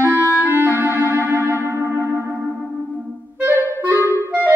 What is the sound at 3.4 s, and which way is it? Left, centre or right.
Clarinet, right.